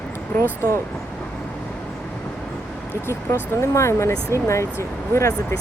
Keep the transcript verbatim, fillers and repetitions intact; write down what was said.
Просто, яких просто немає в мене слів навіть виразитись.